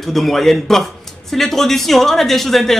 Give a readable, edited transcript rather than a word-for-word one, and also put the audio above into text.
De moyenne, bof. C'est l'introduction, on a des choses intéressantes.